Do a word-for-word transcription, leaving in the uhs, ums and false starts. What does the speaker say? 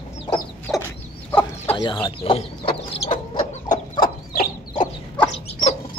आजा हाथ में।